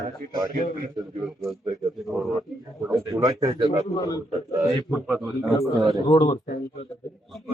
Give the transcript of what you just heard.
मागे दिवसेंदिवस कुणाच्या ह्याच्यात अतिक्रमण करताय? फुटपाथवर, रोडवर.